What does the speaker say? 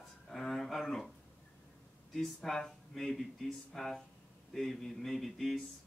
I don't know, this path, maybe this path, David, maybe this.